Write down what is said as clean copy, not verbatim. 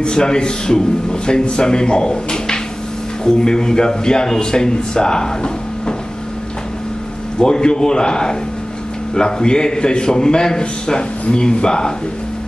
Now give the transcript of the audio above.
Senza nessuno, senza memoria, come un gabbiano senza ali. Voglio volare, la quiete sommersa mi invade.